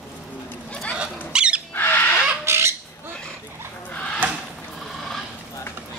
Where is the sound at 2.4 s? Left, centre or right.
Right.